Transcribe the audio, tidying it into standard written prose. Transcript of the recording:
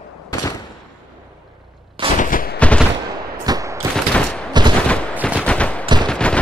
(no speech)